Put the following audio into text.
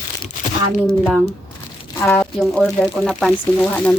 Anim lang. At yung order ko na pants, kinuha na.